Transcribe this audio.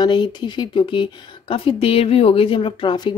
नहीं थी फिर, क्योंकि काफ़ी देर भी हो गई थी, हम लोग ट्रैफिक।